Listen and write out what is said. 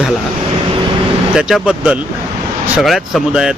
झाला त्याच्याबद्दल सगळ्याच समुदायात.